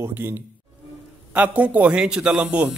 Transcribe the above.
Lamborghini. A concorrente da Lamborghini.